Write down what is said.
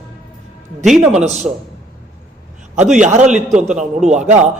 ದೀನ ಮನಸ್ಸು ಅದು ಯಾರಲ್ಲಿತ್ತು ಅಂತ ನಾವು ನೋಡುವಾಗ.